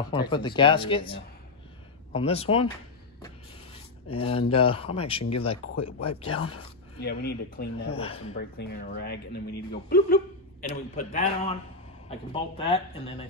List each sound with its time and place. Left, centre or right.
0.1 s speech: centre
4.1 s speech: centre
6.3 s speech: left; by 8.2 s centre
8.3 s a man's voice: left